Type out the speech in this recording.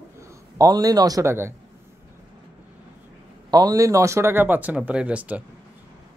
Only 900 টাকায়, only 900 টাকায় পাচ্ছেন আপনারা এই ড্রেসটা।